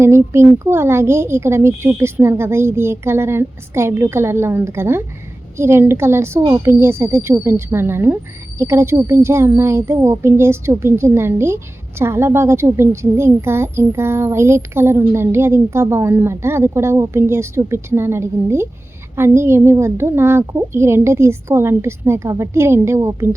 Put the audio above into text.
నేను ఈ పింక్ అలాగే ఇక్కడ మీకు చూపిస్తున్నాను కదా, ఇది ఏ colour and sky blue కలర్లో ఉంది కదా, ఈ రెండు కలర్స్ ఓపెన్ చేసి అయితే చూపించమన్నాను. ఇక్కడ చూపించే అమ్మాయి అయితే ఓపెన్ చేసి చూపించిందండి, చాలా బాగా చూపించింది. ఇంకా ఇంకా వైలెట్ కలర్ ఉందండి, అది ఇంకా బాగుందన్నమాట. అది కూడా ఓపెన్ చేసి చూపించను అని అడిగింది. అన్నీ ఏమీ వద్దు, నాకు ఈ రెండే తీసుకోవాలనిపిస్తున్నాయి కాబట్టి ఈ రెండే ఓపెన్.